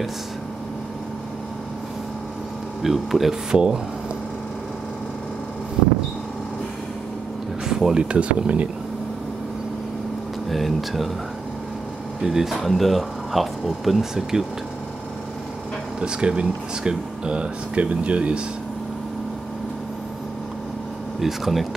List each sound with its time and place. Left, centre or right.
2.8 s speech: centre
3.5 s speech: centre
7.6 s speech: centre
10.5 s speech: centre
12.2 s speech: centre
16.0 s speech: centre
21.2 s speech: centre